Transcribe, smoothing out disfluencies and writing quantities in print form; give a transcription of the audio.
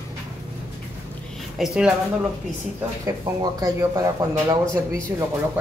Estoy lavando los pisitos que pongo acá yo para cuando lavo el servicio y lo coloco.